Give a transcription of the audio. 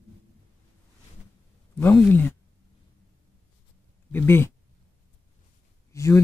Vamos, Julinha. Bebê. Júlia.